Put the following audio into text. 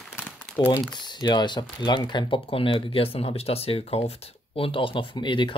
Und ja, ich habe lange kein Popcorn mehr gegessen, habe ich das hier gekauft. Und auch noch vom Edeka.